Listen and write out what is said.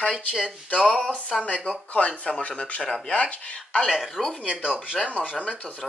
Słuchajcie, do samego końca możemy przerabiać, ale równie dobrze możemy to zrobić.